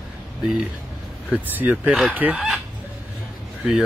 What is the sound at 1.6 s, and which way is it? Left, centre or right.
Speech, right.